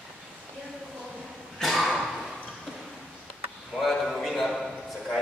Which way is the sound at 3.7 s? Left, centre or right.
Centre.